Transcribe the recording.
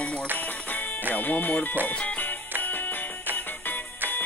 One more. I got one more to post.